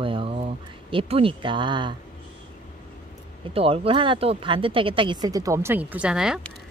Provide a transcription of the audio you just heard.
거예요. 예쁘니까. 또 얼굴 하나 또 반듯하게 딱 있을 때 또 엄청 이쁘잖아요.